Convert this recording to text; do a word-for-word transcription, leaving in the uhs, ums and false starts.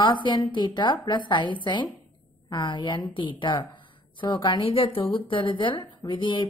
Cos n theta plus i sin n theta. So கணித தொகுத்தறிதல் விதியை.